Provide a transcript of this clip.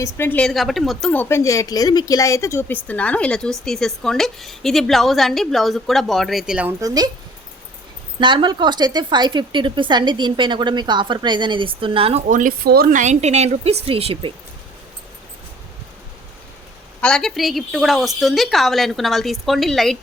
Misprint లేదు కాబట్టి మొత్తం ఓపెన్ చేయట్లేదు, మీకు ఇలా అయితే చూపిస్తున్నాను. ఇలా చూసి తీసేసుకోండి. ఇది బ్లౌజ్ అండి. బ్లౌజ్ కూడా బార్డర్ అయితే ఇలా ఉంటుంది. నార్మల్ కాస్ట్ అయితే 550 రూపీస్ అండి. దీనిపైన కూడా మీకు ఆఫర్ ప్రైస్ అనేది ఇస్తున్నాను. Only 499 rupees, free shipping. అలాగే ఫ్రీ గిఫ్ట్ కూడా వస్తుంది. కావాలనుకున్న వాళ్ళు తీసుకోండి. లైట్.